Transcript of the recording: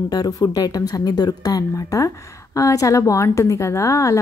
ఉంటారు, food items అన్నీ దొరుకుతాయి అన్నమాట. చాలా బాగుంటుంది కదా అలా.